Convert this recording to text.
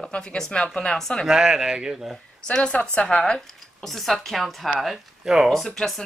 Att man fick en smäll på näsan ibland. Nej, nej, gud nej. Så den satt så här. Och så satt Kent här. Ja. Och så.